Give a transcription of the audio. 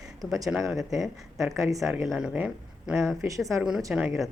ತುಂಬ ಚೆನ್ನಾಗಾಗುತ್ತೆ ತರಕಾರಿ ಸಾರಿಗೆಲ್ಲನೂ, ಫಿಶ್ ಸಾರಿಗೂ ಚೆನ್ನಾಗಿರುತ್ತೆ.